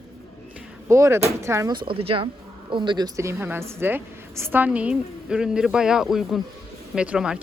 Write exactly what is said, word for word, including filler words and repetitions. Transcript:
Bu arada bir termos alacağım. Onu da göstereyim hemen size. Stanley'in ürünleri bayağı uygun Metro Market.